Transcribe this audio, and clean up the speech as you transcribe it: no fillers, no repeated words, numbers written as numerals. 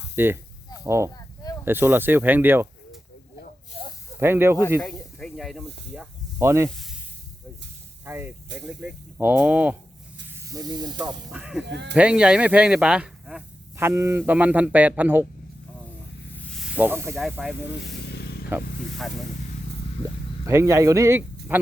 ดีอ๋อแต่โซลาร์เซลล์แผงเดียว แผงเดียวคือสิ แผงใหญ่นะมันเสีย อ๋อนี่ ใช่แผงเล็ก อ๋อ ๆ ไม่มีเงินซ่อม แผงใหญ่ไม่แพงเนี่ยป๋า ฮะ พันประมาณ1,800 1,600 บอก ต้องขยายไฟไม่รู้ ครับ กี่พันมัน แผงใหญ่กว่านี้อีกพัน